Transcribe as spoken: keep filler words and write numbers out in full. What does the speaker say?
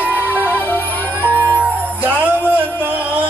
गावना।